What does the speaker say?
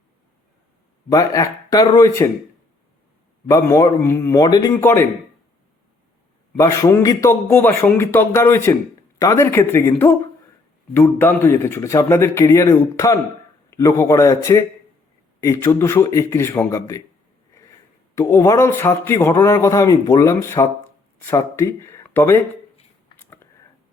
বা অ্যাক্টার রয়েছেন বা মডেলিং করেন বা সঙ্গীতজ্ঞ বা সঙ্গীতজ্ঞা রয়েছেন, তাদের ক্ষেত্রে কিন্তু দুর্দান্ত যেতে চলেছে। আপনাদের কেরিয়ারের উত্থান লক্ষ্য করা যাচ্ছে এই 1431 বঙ্গাব্দে। তো ওভারঅল 7টি ঘটনার কথা আমি বললাম, সাতটি। তবে।